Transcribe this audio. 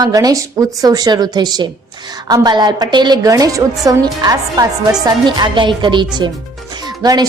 ગણેશ ઉત્સવ શરૂ થશે. અંબાલાલ પટેલે ગણેશ ઉત્સવની આસપાસ વરસાદની આગાહી કરી છે. ગણેશ.